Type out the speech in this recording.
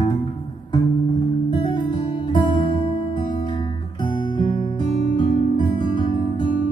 (no speech)